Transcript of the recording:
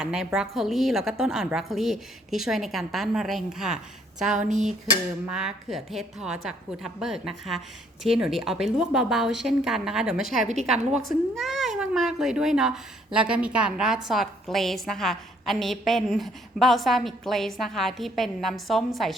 ในบรอกโคลีแล้วก็ต้นอ่อนบรอกโคลีที่ช่วยในการต้านมะเร็งค่ะ เจ้านี่คือมะเขือเทศท้อจากภูทับเบิกนะคะ ที่หนูดีเอาไปลวกเบาๆ เช่นกันนะคะ เดี๋ยวมาแชร์วิธีการลวกซึ่งง่ายมากๆเลยด้วยเนาะแล้วก็มีการราดซอส glaze นะคะ อันนี้เป็น balsamic glaze นะคะ ที่เป็นน้ำส้มสาย